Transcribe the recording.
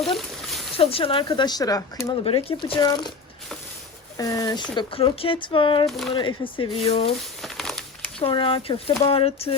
Çalışan arkadaşlara kıymalı börek yapacağım. Şurada kroket var. Bunları Efe seviyor. Sonra köfte baharatı.